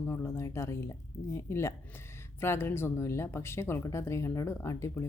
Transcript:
ഒന്നും ഉള്ളതായിട്ട് അറിയില്ല. ഇല്ല, ഫ്രാഗ്രൻസ് ഒന്നുമില്ല. പക്ഷേ കൊൽക്കത്ത 300 അടിപൊളി.